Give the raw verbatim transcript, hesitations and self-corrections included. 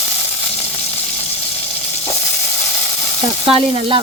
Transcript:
தக்காளி நல்லா.